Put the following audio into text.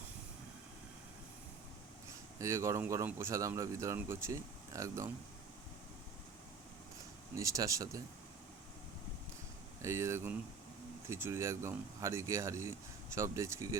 এই যে গরম গরম প্রসাদ আমরা বিতরণ করছি একদম নিষ্ঠার সাথে। এই যে দেখুন খিচুড়ি একদম হাঁড়িকে হাঁড়ি, সব ডেচকিকে।